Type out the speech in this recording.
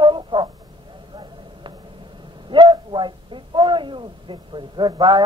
own talk. Yes, white people, you did pretty good by